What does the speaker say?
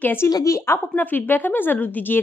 कैसी लगी, आप अपना फीडबैक हमें ज़रूर दीजिए।